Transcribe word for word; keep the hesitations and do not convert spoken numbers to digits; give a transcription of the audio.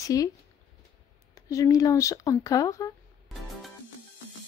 Je mélange encore.